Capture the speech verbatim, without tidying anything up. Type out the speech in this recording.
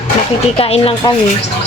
Makikikain lang kami.